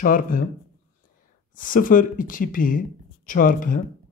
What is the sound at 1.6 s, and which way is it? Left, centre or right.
Speech, left.